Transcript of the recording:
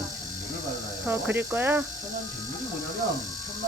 잿물을 발라요. 더 그릴 거야? 천연 잿물이 뭐냐면.